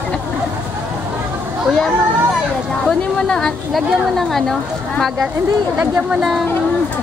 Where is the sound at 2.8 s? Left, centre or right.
Centre.